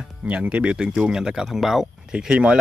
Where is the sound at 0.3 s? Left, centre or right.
Centre.